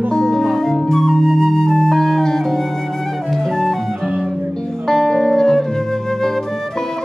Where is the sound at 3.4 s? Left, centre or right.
Centre.